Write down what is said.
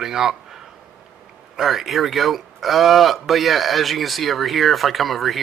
Up. Alright, here we go. But yeah, as you can see over here, if I come over here,